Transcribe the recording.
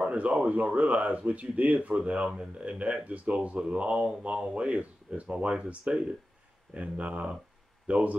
Partner's always going to realize what you did for them, and that just goes a long, long way, as my wife has stated. And those are